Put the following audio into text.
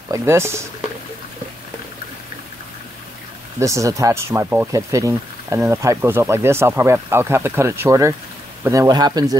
Like this. This is attached to my bulkhead fitting, and then the pipe goes up like this. I'll have to cut it shorter, but then what happens